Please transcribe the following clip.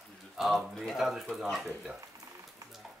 A militat și pe de la Petea. Da.